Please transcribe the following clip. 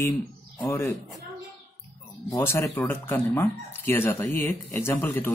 और बहुत सारे प्रोडक्ट का निर्माण किया जाता है। ये एक एग्जाम्पल के तौर।